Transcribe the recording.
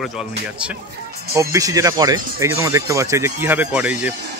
করে জল নিয়ে যাচ্ছে। হব্বিসি যেটা করে, এই যে তোমরা দেখতে পাচ্ছ, এই যে কীভাবে করে, এই যে।